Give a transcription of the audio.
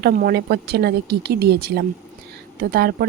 মনে পড়ছে না যে কী কী দিয়েছিলাম। তো তারপরে।